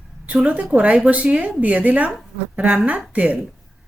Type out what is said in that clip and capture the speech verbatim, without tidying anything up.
চুলোতে কড়াই বসিয়ে দিয়ে দিলাম রান্নার তেল।